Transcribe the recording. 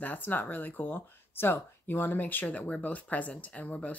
That's not really cool. So you want to make sure that we're both present and we're both